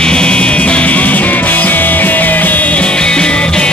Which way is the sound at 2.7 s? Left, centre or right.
Left.